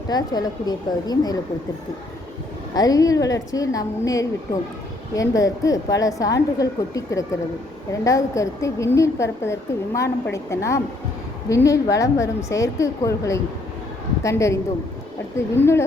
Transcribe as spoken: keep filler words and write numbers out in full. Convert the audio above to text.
சொல்லக்கூடிய பகுதியும் இதில் கொடுத்துருக்கு. அறிவியல் வளர்ச்சியில் நாம் முன்னேறிவிட்டோம் என்பதற்கு பல சான்றுகள் கொட்டி கிடக்கிறது. இரண்டாவது கருத்து, விண்ணில் பறப்பதற்கு விமானம் படைத்த நாம் விண்ணில் வலம் வரும் செயற்கைக்கோள்களை கண்டறிந்தோம். அடுத்து விண்ணுலக.